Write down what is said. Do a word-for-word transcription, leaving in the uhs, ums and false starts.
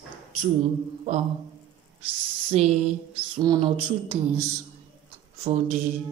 To uh, say one or two things for the.